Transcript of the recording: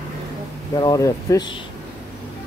Got all the fish.